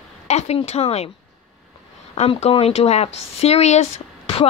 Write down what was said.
Effing time, I'm going to have serious problems.